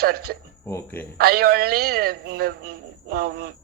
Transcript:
Church. Okay. I only.